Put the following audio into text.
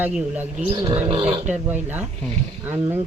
घेऊ लागली. मग आम्ही डॉक्टर बाईला आणि मग.